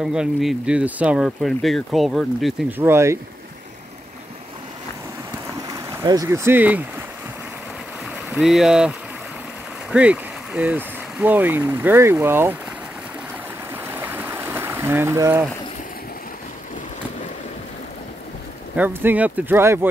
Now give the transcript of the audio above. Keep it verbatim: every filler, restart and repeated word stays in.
I'm gonna need to do this summer, put in a bigger culvert and do things right. As you can see, the uh, creek is flowing very well, and uh, everything up the driveway.